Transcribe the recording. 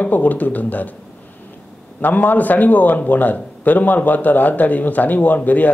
அமைப்பை கொடுத்துக்கிட்டு இருந்தார். நம்மால் சனி பகவான் போனார். பெருமாள் பார்த்தார், ஆத்தாடி இவன் சனி பகவான் பெரிய.